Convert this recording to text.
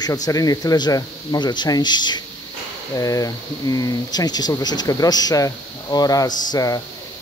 Się od seryjnych, tyle że może części są troszeczkę droższe oraz